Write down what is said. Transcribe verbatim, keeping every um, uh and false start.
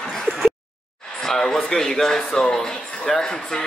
Alright, what's good, you guys? So that concludes.